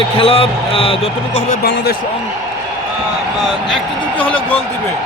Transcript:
খেলা যতটুকু হবে বাংলাদেশ একটি দুটি হলে গোল দিবে।